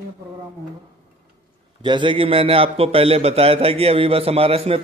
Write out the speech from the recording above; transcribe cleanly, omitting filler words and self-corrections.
Programme होगा। जैसे कि मैंने आपको पहले बताया था कि अभी बस हमारा इसमें।